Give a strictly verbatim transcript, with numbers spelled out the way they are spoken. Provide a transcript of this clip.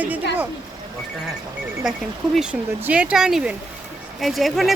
দিয়ে দেবো। দেখেন খুবই সুন্দর, যেটা নেবেন। এই যে এখানে।